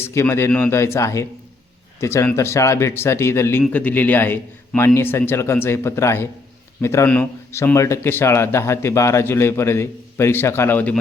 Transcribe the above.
SKमध्ये नोंदवायचं आहे. त्याच्यानंतर शाळा भेटसाठी इथं लिंक दिलेली आहे. माननीय संचालकांचं हे पत्र आहे. मित्रांनो, 100% शाळा 10 ते 12 जुलैपर्यंत परीक्षा कालावधी.